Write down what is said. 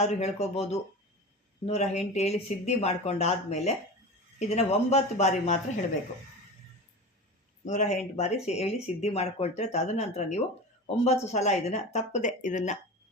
ಹೇಳ್ಕೊಬೋದು. 108 ಹೇಳಿ ಸಿದ್ಧಿ ಮಾಡ್ಕೊಂಡಾದಮೇಲೆ ಇದನ್ನು 9 ಬಾರಿ ಮಾತ್ರ ಹೇಳಬೇಕು. 108 ಬಾರಿ ಹೇಳಿ ಸಿದ್ಧಿ ಮಾಡ್ಕೊಳ್ತೀರ. ತದನಂತರ ನೀವು 9 ಸಲ ಇದನ್ನು ತಪ್ಪದೆ ಇದನ್ನು.